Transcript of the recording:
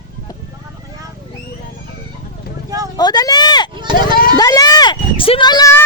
Oh, dali! Dali! Si Mala!